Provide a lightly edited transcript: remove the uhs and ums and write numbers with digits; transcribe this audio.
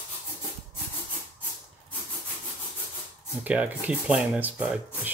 Okay, I could keep playing this, but I